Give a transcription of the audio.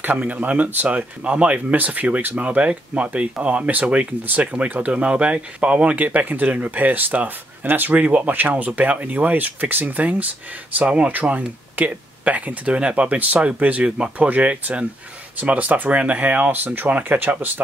Coming at the moment, so I might even miss a few weeks of mailbag. Might be I might miss a week and the second week I'll do a mailbag. But I want to get back into doing repair stuff, and that's really what my channel's about anyway, is fixing things. So I want to try and get back into doing that, but I've been so busy with my project and some other stuff around the house and trying to catch up with stuff.